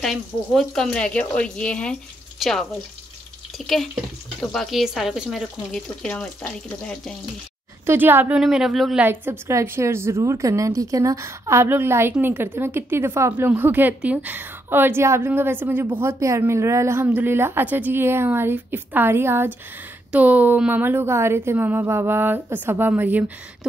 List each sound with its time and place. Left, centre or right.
0.0 s speech: centre
2.3 s speech: centre
6.0 s speech: centre
7.8 s a woman's voice: right
8.4 s speech: centre
9.0 s a woman's voice: right
9.5 s a woman's voice: right
20.1 s a woman's voice: centre